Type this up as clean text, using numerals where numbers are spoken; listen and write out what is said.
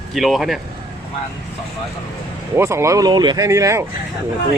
กิโลครับเนี่ย ประมาณ 200กว่าโล โอ้200กว่าโลเหลือแค่นี้แล้ว โอ้โห